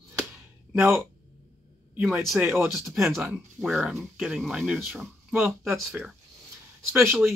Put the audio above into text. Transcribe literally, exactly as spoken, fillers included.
Now, you might say, oh, it just depends on where I'm getting my news from. Well, that's fair. Especially